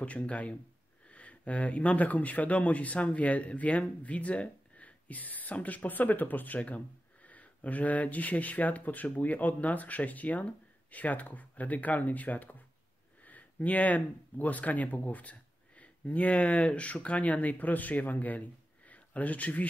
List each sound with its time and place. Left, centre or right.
0.0 s speech: left